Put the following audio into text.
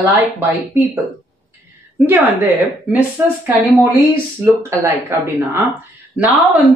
Alike by people. இங்க வந்து Mrs கனிமொழிஸ் look அலைக் அப்படின்னா நான் வந்து